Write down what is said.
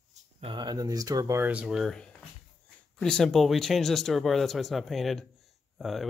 And then these door bars were pretty simple. We changed this door bar, that's why it's not painted. It